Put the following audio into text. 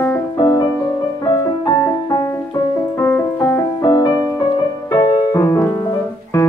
(no speech)